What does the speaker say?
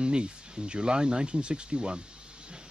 Neath in July 1961.